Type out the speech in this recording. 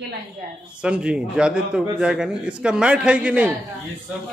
समझी, ज़्यादा तो जाएगा नहीं। इसका मैट है कि नहीं? ये सब।